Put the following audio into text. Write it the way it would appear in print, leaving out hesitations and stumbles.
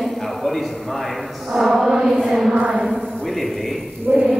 Our bodies and minds. Our bodies and minds. Willingly.